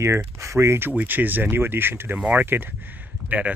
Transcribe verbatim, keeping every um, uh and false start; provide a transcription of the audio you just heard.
Here fridge, which is a new addition to the market that uh,